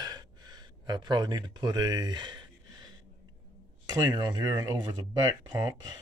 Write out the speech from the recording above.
I probably need to put a cleaner on here and over the back pump.